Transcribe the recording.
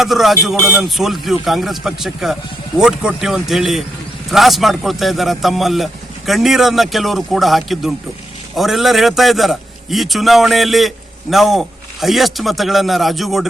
ಆದ್ರೂ ರಾಜುಗೌಡನನ್ನು ಸೋಲ್ತೀವಿ, ಕಾಂಗ್ರೆಸ್ ಪಕ್ಷಕ್ಕೆ ವೋಟ್ ಕೊಟ್ಟಿವಿ ಅಂತ ಹೇಳಿ ತ್ರಾಸ ಮಾಡ್ಕೊಳ್ತಾ ಇದ್ದಾರೆ. ತಮ್ಮಲ್ಲ ಕಣ್ಣೀರನ್ನ ಕೆಲವರು ಕೂಡ ಹಾಕಿದ್ದುಂಟು. ಅವರೆಲ್ಲರೂ ಹೇಳ್ತಾ ಇದ್ದಾರೆ, ಈ ಚುನಾವಣೆಯಲ್ಲಿ ನಾವು ಹೈಯೆಸ್ಟ್ ಮತಗಳನ್ನ ರಾಜುಗೌಡ್ರಿಗೆ.